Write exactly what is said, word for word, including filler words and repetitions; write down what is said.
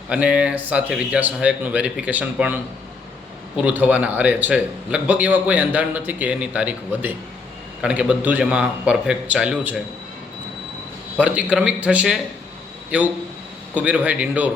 અને સાથે વિદ્યા સહાયકનું વેરિફિકેશન પણ પૂરું થવાના આરે છે. લગભગ એવા કોઈ અંધાણ નથી કે એની તારીખ વધે, કારણ કે બધું જ એમાં પરફેક્ટ ચાલ્યું છે. ભરતી ક્રમિક થશે એવું કુબેરભાઈ ડિંડોર.